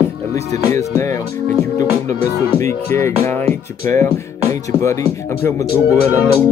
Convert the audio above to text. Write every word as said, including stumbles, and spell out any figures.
At least it is now. And you don't wanna mess with me, Keg. Nah, I ain't your pal, I ain't your buddy. I'm coming through, but I know.